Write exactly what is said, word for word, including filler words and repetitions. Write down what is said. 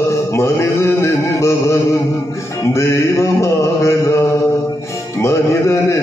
மனிதன் என்பவன் தெய்வமாகலாம், மனிதன்.